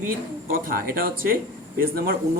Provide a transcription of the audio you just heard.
কথা, এটা হচ্ছে পেজ নাম্বার।